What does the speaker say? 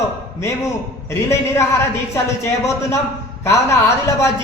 మేము రిలే నిరాహార దీక్షలు చేయబోతున్నాం. కావున ఆదిలాబాద్.